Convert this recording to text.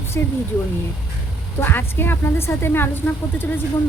টিপসের video নিয়ে। তো আজকে আপনাদের সাথে আমি আলোচনা করতে চলেছি বন্ধু।